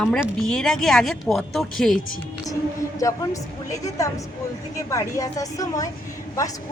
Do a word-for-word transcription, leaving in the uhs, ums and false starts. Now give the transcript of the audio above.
আমরা বিয়ের আগে আগে কত খেয়েছি। যখন স্কুলে যেতাম, স্কুল থেকে বাড়ি আসার সময় বা।